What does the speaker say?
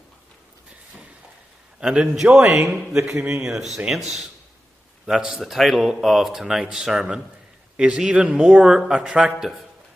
And enjoying the communion of saints, that's the title of tonight's sermon, is even more attractive.